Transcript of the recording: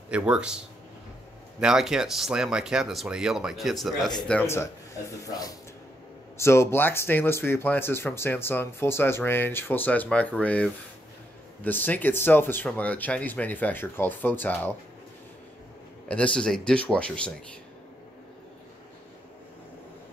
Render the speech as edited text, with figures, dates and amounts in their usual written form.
It works. Now I can't slam my cabinets when I yell at my kids, though. That's the downside. That's the problem. So black stainless for the appliances from Samsung, full-size range, full-size microwave. The sink itself is from a Chinese manufacturer called Fotile. And this is a dishwasher sink.